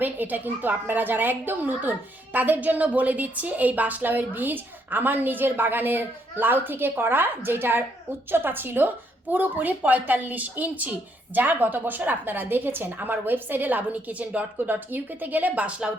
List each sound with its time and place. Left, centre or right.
0.0 s a woman's voice: right